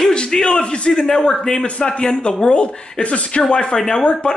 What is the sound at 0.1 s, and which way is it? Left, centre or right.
A man's voice, left.